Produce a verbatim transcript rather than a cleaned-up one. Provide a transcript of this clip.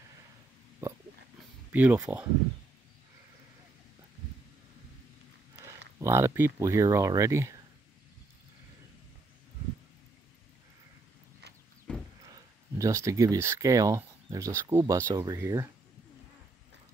But beautiful. A lot of people here already. Just to give you scale, there's a school bus over here.